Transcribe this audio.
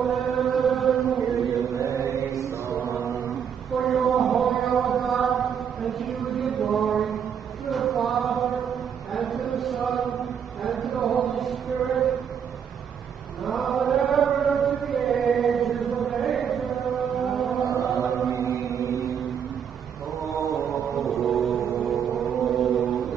Kyrie eleison. For you are holy, our God, and to you we give glory, to the Father, and to the Son, and to the Holy Spirit, now and ever, and to the ages of ages. Amen.